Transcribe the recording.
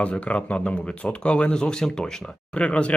Кратно 1%, але не зовсім точно. При розрядженні.